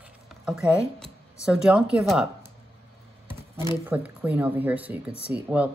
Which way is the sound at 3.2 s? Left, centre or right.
Centre.